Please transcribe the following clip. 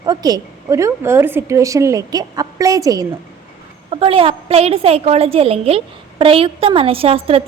Okay, ഒരു വേറൊരു സിറ്റുവേഷനിലേക്ക് apply ചെയ്യുന്നു. അപ്പോൾ ഈ അപ്ലൈഡ് സൈക്കോളജി അല്ലെങ്കിൽ പ്രയുക്ത മനഃശാസ്ത്രത്തിൽ.